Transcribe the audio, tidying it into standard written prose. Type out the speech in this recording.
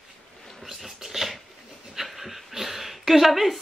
Je vous explique. Que j'avais.